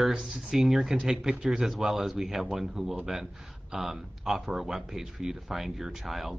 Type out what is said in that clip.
Senior can take pictures, as well as we have one who will then offer a web page for you to find your child.